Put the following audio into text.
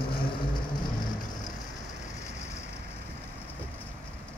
(no speech)